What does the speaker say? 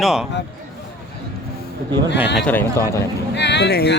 เนาะ ครับ เมื่อกี้มันให้เท่าไหร่ มันต่อให้เท่าไหร่ เพิ่นให้